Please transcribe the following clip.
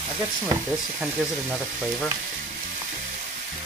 I get some of this, it kind of gives it another flavor.